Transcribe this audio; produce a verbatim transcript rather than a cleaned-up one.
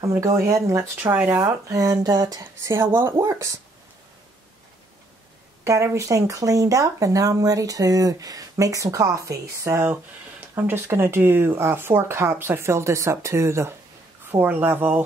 I'm gonna go ahead and let's try it out and uh, see how well it works. Got everything cleaned up, and now I'm ready to make some coffee. So I'm just gonna do uh, four cups. I filled this up to the four level.